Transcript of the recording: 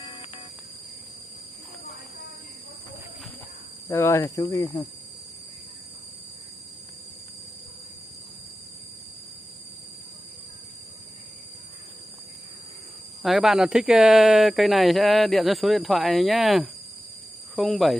Được rồi, chú ghi. Các bạn nào thích cây này sẽ điện cho số điện thoại này nhá. 07.